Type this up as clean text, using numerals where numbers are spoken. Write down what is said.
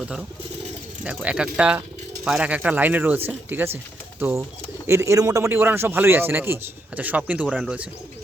ধরো দেখো এক একটা পায়রা এক একটা লাইনে রয়েছে, ঠিক আছে। তো এর মোটামুটি ওড়ানো সব ভালোই আছে নাকি? আচ্ছা, সব কিন্তু ওড়ান রয়েছে।